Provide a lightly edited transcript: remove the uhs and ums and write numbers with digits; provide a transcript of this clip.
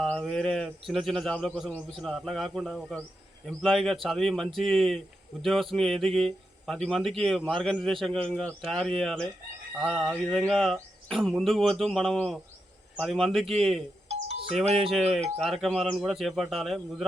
వేరే చిన్న చిన్న జాబ్ల కోసం పంపిస్తున్నారు. అట్లా కాకుండా ఒక ఎంప్లాయీగా చదివి మంచి ఉద్యోగస్తుని ఎదిగి 10 మందికి మార్గనిర్దేశకంగా తయారు చేయాలి. ఆ విధంగా ముందుకు పోతూ మనము 10 మందికి సేవ చేసే కార్యక్రమాలను కూడా చేపట్టాలి.